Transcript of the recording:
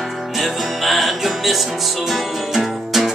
Never mind your missing soul.